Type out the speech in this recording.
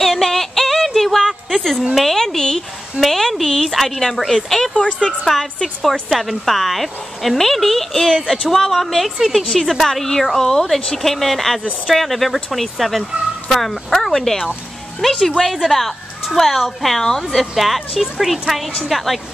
Mandy. This is Mandy. Mandy's ID number is A4656475. And Mandy is a Chihuahua mix. We think she's about a year old, and she came in as a stray on November 27th from Irwindale. I think she weighs about 12 pounds, if that. She's pretty tiny. She's got like